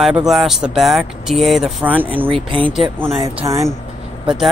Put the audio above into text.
Fibreglass the back, DA the front, and repaint it when I have time. But